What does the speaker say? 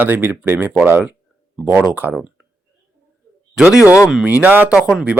দেবীর প্রেমে পড়ার বড় কারণ। যদিও মিনা তখন বিবাহ।